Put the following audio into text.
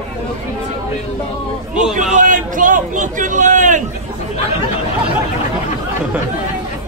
Look and learn, Klopp, look and learn!